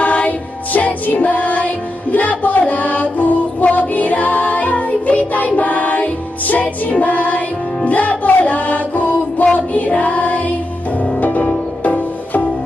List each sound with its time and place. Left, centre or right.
0.0 s music: left